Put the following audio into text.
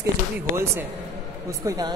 के जो भी होल्स हैं उसको यहाँ।